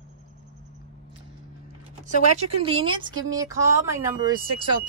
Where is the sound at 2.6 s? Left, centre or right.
Centre.